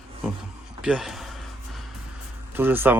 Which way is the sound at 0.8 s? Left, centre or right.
Centre.